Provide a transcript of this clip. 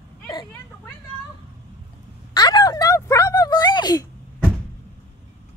Is he in the window? I don't know, probably.